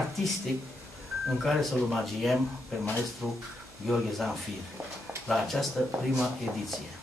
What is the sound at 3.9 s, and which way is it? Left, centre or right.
Speech, centre.